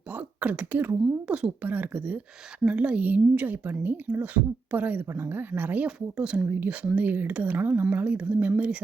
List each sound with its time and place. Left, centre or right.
0.1 s speech: centre
1.0 s speech: centre
5.0 s speech: right